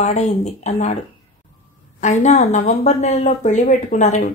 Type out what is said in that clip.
పాడైంది అన్నాడు. అయినా నవంబర్ నెలలో పెళ్లి పెట్టుకున్నారేమిటి?